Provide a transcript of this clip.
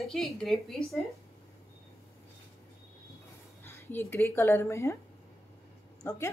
देखिए grey piece है, ये ग्रे कलर में है। ओके।